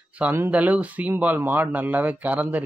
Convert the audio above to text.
So அந்த அளவுக்கு சீம்பால் மாடு நல்லாவே கறந்துருக்கு.